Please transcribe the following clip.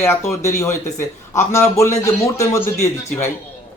এত দেরি হইতেছে। আপনারা বললেন যে মুহূর্তের মধ্যে দিয়ে দিচ্ছি ভাই।